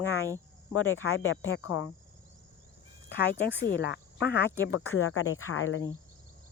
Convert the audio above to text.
ง่าย บ่ได้ขายแบบแพ็คของ ขายจั่งซี้ล่ะ มาหาเก็บบักเขือก็ได้ขายแล้วนี่